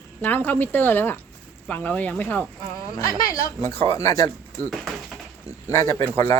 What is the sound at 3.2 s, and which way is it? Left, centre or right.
Speech, left.